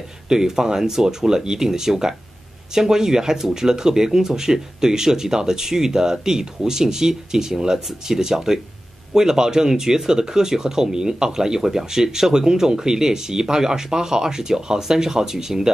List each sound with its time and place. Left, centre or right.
0.3 s speech: centre